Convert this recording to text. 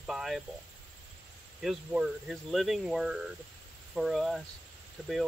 Bible, His Word, His living Word, for us to be